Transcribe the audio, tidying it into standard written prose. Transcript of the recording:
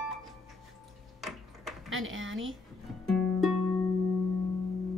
And Annie.